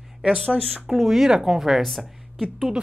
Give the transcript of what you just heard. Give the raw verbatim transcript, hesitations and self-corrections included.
É só excluir a conversa, que tudo